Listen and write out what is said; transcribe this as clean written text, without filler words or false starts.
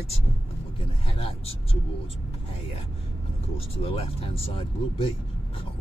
And we're going to head out towards Peyia, and of course to the left hand side will be